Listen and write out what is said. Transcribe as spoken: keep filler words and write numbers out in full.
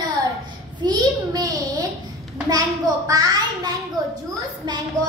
We make mango pie, mango juice, mango.